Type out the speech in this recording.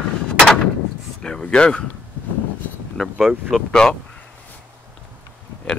There we go. And they're both flipped up at